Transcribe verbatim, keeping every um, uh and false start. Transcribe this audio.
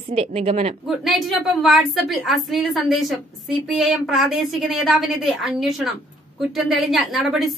നിഗമനം. ഗുഡ് നൈറ്റിനൊപ്പം വാട്സപ്പിൽ അശ്ലീല സന്ദേശം. C P I M പ്രാദേശിക നേതാവിനെതിരെ അന്വേഷണം. കുറ്റം തെളിഞ്ഞാൽ നടപടി.